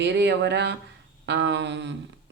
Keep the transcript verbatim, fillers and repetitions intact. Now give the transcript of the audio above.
ಬೇರೆಯವರ.